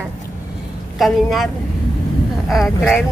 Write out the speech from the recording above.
Caminar, a traer.